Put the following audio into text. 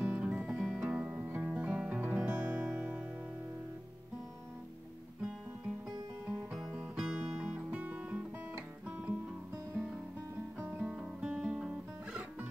(no speech)